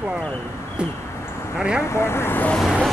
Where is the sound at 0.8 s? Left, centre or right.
Centre.